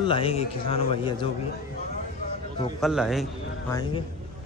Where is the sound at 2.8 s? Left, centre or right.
Centre.